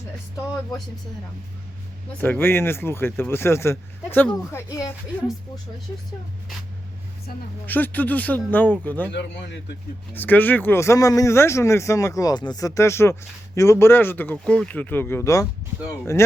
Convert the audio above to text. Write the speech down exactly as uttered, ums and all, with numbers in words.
сто вісімдесят грам. Ну, це Так, ви її не слухайте, бо це, це, Так це- слухай, і, і розпушувач, і все. Все на глаз. Щось тут все на око, да? І нормальні такі. Скажи, Коля, саме мені знаєш, що в них саме класне? Це те, що його береш таку ковцю, таку, да? Да.